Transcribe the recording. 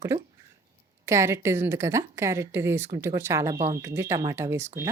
Carrot ఉంది కదా, carrot వేసుకుంటే కూడా చాలా బాగుంటుంది టమాటా వేసుకున్న.